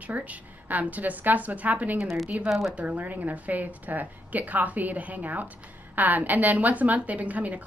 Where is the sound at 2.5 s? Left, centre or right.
Centre.